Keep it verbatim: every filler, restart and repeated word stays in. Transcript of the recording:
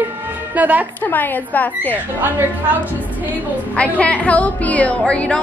No, that's Tamiya's basket. Under couches, tables. I can't help you, or you don't.